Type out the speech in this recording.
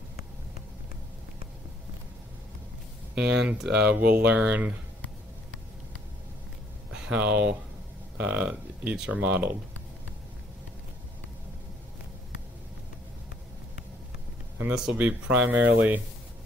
And we'll learn how each are modeled. And this will be primarily